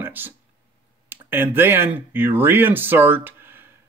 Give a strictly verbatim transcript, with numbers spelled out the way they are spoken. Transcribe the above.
And then you reinsert.